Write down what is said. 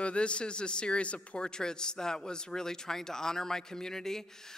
So this is a series of portraits that was really trying to honor my community.